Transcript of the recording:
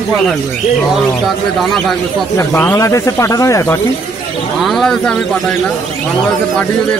করা থাকবে, ফল থাকবে, দানা থাকবে, সব থাকবে। বাংলাদেশে পাঠানো যায় পাখি? বাংলাদেশে আমি পাঠাই না। বাংলাদেশে পাঠিয়ে যদি।